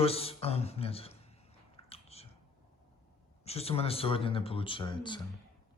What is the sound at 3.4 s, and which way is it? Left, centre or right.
Speech, centre.